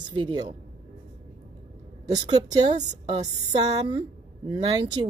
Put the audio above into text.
Video. The scriptures are Psalm 91.